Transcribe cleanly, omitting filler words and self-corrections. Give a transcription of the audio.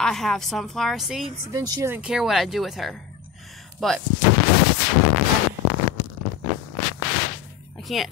I have sunflower seeds, then she doesn't care what I do with her. But I can't.